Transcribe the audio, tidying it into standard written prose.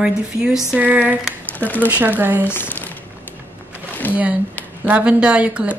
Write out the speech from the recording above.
More diffuser. Tatlo siya, guys. Ayan. Lavender, eucalyptus.